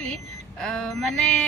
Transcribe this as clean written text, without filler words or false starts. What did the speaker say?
ମାନେ।